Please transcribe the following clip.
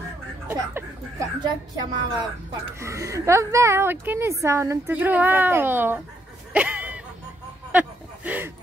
Cioè, già chiamava qualcuno. Vabbè, oh, che ne so, non ti trovavo.